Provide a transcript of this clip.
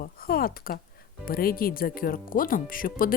Хатка. Перейдіть за QR-кодом, щоб подивитися.